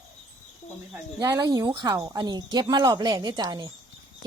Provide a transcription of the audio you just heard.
บ่มีใคร ยายแล้วหิวเข่าวอันนี้เก็บมารอบแรกเด้อจ้านี่